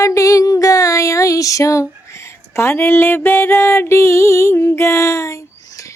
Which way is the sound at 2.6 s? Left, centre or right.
Left.